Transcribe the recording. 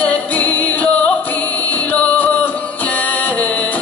Bilo, bilo mnie.